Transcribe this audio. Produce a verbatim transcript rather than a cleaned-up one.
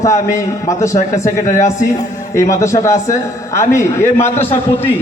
আমি মাদ্রাসার একটা সেক্রেটারি আছি, এই মাদ্রাসাটা আছে। আমি এই মাদ্রাসার প্রতি।